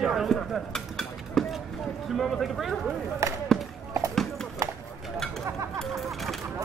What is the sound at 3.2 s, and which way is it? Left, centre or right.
Speech, right.